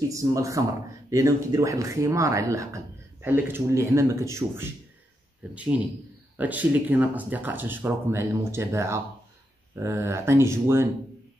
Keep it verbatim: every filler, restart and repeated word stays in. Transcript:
كيتسمى الخمر، لأنه كيدير واحد الخمار على العقل، بحال كتولي عمى ما كتشوفش، فهمتيني؟ هادشي اللي كاين الأصدقاء، تنشكركم على المتابعة. آه، عطيني جوان.